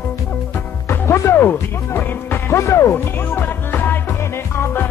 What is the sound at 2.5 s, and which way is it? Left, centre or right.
Music, left.